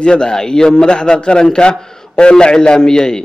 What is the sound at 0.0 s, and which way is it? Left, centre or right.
A man's voice, left.